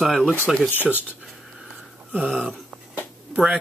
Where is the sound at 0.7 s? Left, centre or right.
Left.